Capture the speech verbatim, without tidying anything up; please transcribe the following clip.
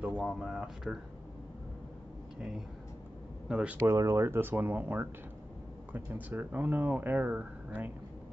The llama after. Okay, another spoiler alert, this one won't work. Click insert. Oh no, error, right?